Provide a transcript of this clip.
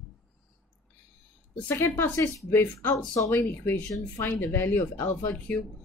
The second part says, without solving the equation, find the value of alpha cube.